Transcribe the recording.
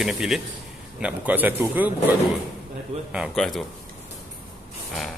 Kena pilih nak buka satu ke buka dua. Ha, buka satu. Ha.